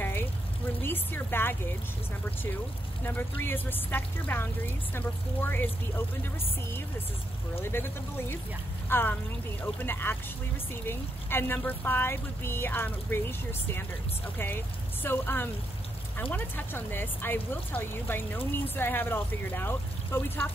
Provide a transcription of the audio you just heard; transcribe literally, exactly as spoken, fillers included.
Okay. Release your baggage is number two. Number three is respect your boundaries. Number four is be open to receive. This is really big with the belief. Yeah. Um, being open to actually receiving. And number five would be um, raise your standards. Okay. So um, I wanna touch on this. I will tell you, by no means do I have it all figured out, but we talked